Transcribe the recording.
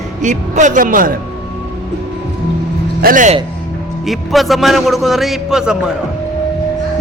ഇപ്പൊ സമ്മാനം അല്ലേ? ഇപ്പൊ സമ്മാനം കൊടുക്കുന്ന പറഞ്ഞാൽ ഇപ്പൊ സമ്മാനമാണ്.